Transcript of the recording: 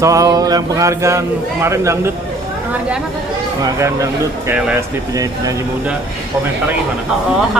Soal yang penghargaan kemarin dangdut. Penghargaan apa? Penghargaan dangdut kayak Lesti penyanyi-penyanyi muda, komentarnya gimana? Oh,